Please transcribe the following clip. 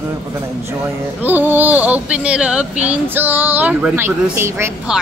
Good. We're gonna enjoy it. Ooh, open it up, Angel. Are you ready for this? My favorite part.